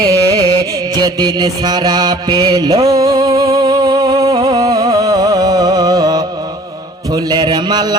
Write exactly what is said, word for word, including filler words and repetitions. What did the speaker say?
যেদিন সারা পেল ফুলের মালা।